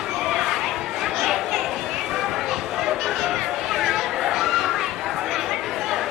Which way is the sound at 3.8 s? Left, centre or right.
Centre.